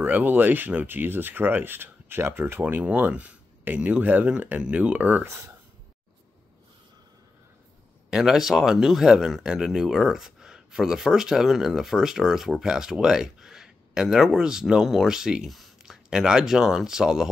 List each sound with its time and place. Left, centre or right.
0.0 s speech: right
2.6 s speech: centre
8.1 s speech: centre